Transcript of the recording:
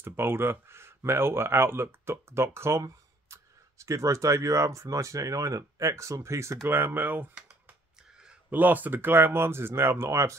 mrbouldermetal@outlook.com. Skid Row's debut album from 1989, an excellent piece of glam metal. The last of the glam ones is an album that I